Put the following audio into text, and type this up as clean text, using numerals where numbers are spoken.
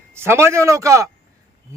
సమాజంలో ఒక